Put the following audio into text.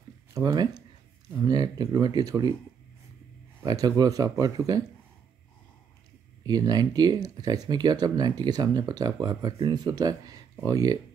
अब हमने ट्रिग्नोमेट्री थोड़ी पाइथागोरस आप पढ़ चुके हैं। ये 90 है। अच्छा, इसमें क्या था, 90 के सामने पता है आपको हाइपोटेन्यूज होता है और ये।